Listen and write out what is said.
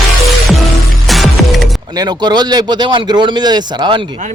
నేను ఒక్క రోజు లేకపోతే వానికి రోడ్డు మీద తెస్తారా వానికి?